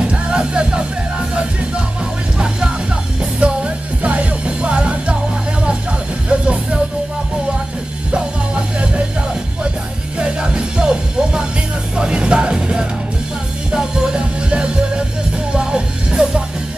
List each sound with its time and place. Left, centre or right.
0.0 s music: centre
2.3 s music: centre
6.2 s music: right
8.1 s music: centre